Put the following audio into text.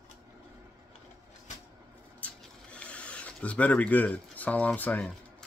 This better be good. That's all I'm saying.